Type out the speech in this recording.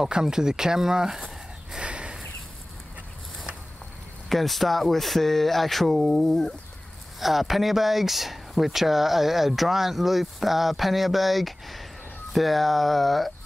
I'll come to the camera. Going to start with the actual pannier bags, which are a Driant Loop pannier bag. They are